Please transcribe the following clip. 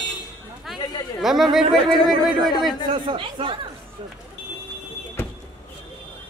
Ma'am, ma'am, wait wait wait wait wait wait wait. Sir, sir, sir.